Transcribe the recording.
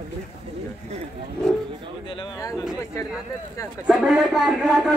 सभी लोग।